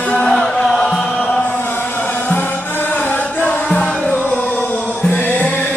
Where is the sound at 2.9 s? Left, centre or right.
Left.